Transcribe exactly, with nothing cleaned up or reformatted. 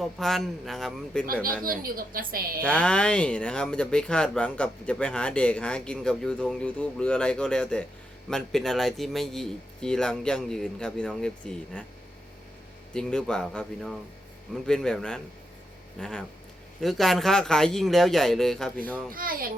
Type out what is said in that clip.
พันนะครับ มันเป็น มัน แบบนั้นไง ก็ขึ้นอยู่กับกระแส ใช่นะครับ มันจะไปคาดหวังกับจะไปหาเด็กหากินกับยูทง ยูทูบหรืออะไรก็แล้วแต่มันเป็นอะไรที่ไม่ยีจีรังยั่งยืนครับพี่น้อง FC นะ จริงหรือเปล่าครับพี่น้อง มันเป็นแบบนั้นนะครับ หรือการค้าขายยิ่งแล้วใหญ่เลยครับพี่น้อง ถ้าอย่าง